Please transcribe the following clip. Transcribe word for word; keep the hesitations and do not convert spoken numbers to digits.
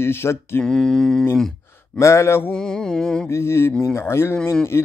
شك منه ما لهم به من علم.